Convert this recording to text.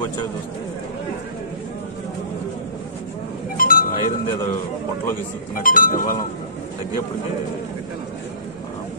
వచ్చాక చూస్తే ఐరన్ ఏదో పొట్టలోకి ఇస్తున్నట్టు దెబ్బలం తగ్గేప్పటికే.